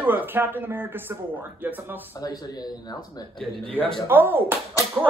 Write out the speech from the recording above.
Of Captain America: Civil War. You had something else? I thought you said you had an announcement. Yeah, did you have something? Oh, of course.